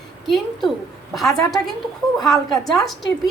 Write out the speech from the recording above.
কিন্তু ভাজাটা কিন্তু খুব হালকা, জাস্ট।